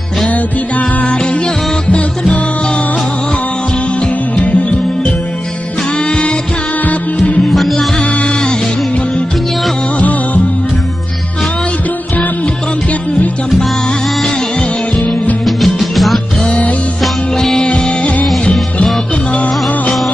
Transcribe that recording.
ត្រូវធីតារឿងយកទៅស្នង តែថាបន្លែងមុនខ្ញុំឲ្យទ្រង់ចាំក្រុមចិត្តចំបែង កក់អើយសង្វេគក៏ភ្នង។